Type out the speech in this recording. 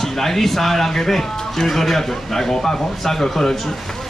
来，你三个人加买，这个掠过来500块，三个客人吃。